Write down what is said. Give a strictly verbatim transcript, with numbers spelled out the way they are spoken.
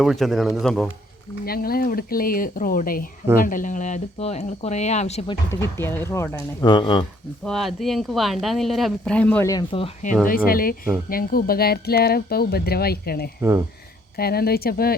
വിളിച്ചെന്തിനാണ്? എന്ത് സംഭവം? ഞങ്ങളെ ഇവിടേക്കുള്ള ഈ റോഡേ കണ്ടല്ലോ ഞങ്ങൾ, അതിപ്പോൾ ഞങ്ങൾ കുറേ ആവശ്യപ്പെട്ടിട്ട് കിട്ടിയ ഒരു റോഡാണ്. ആ ആ അപ്പോൾ അത് ഞങ്ങൾക്ക് വേണ്ടാന്നുള്ളൊരു അഭിപ്രായം പോലെയാണ്. ഇപ്പോൾ എന്താ വെച്ചാൽ ഞങ്ങൾക്ക് ഉപകാരത്തിലേറെ ഇപ്പോൾ ഉപദ്രവമായിക്കാണ്. കാരണം എന്താ വെച്ചപ്പോൾ.